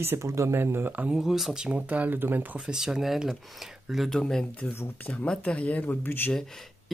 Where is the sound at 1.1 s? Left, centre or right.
Centre.